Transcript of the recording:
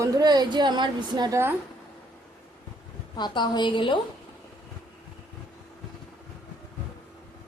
বন্ধুরা, এই যে আমার বিছানাটা পাতা হয়ে গেল।